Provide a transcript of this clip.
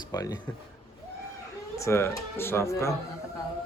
Спальні. Це шафка. Така.